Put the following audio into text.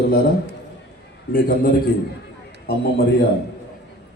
మీకందరికీ అమ్మ మరియా.